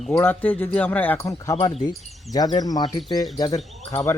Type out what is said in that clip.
গোড়াতে যদি আমরা এখন খাবার দিই, যাদের মাটিতে যাদের খাবার।